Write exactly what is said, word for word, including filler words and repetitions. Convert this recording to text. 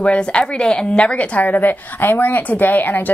Wear this every day and never get tired of it. I am wearing it today and I just